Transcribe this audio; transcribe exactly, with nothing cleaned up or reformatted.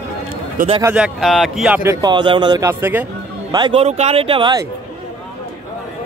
তো দেখা যাক কি আপডেট পাওয়া যায় ওনাদের কাছ থেকে। ভাই গরু কার এটা ভাই?